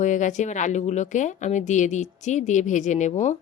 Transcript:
হয়ে গেছে, এবার আলুগুলোকে আমি দিয়ে দিচ্ছি, দিয়ে ভেজে নেব।